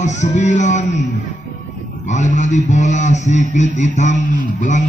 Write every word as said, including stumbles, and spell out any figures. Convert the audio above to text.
Sembilan. Kembali menanti bola si kulit hitam belang.